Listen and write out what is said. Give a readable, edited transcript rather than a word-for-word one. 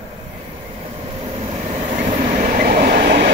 (no speech)